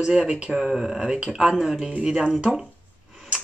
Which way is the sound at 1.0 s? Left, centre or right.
Right.